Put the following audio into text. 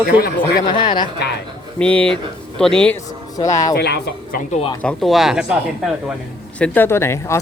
ของยามาฮ่านะ ใช่ มีตัวนี้ surround surround สองตัว สองตัว แล้วก็ center ตัวหนึ่ง center ตัวไหนอ๋อ